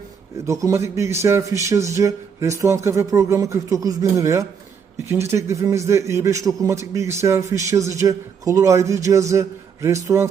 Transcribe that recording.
Dokunmatik bilgisayar, fiş yazıcı, restoran kafe programı 49.000 liraya. İkinci teklifimizde i5 dokunmatik bilgisayar, fiş yazıcı, Caller ID cihazı, restoran.